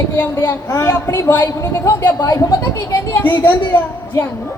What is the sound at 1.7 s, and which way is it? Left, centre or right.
Speech, left.